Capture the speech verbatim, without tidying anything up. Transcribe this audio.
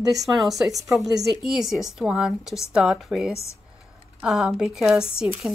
This one also, it's probably the easiest one to start with, uh, because you can